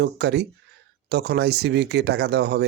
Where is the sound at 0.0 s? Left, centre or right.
Right.